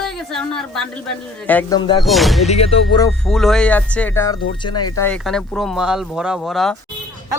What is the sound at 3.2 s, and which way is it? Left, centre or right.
Speech, centre.